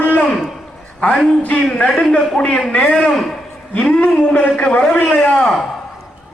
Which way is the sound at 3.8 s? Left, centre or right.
Left.